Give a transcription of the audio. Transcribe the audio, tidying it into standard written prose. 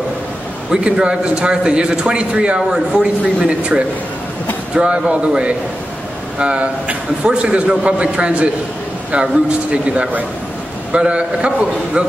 We can drive this entire thing. Here's a 23-hour and 43-minute trip. Drive all the way. Unfortunately, there's no public transit routes to take you that way. But a couple, the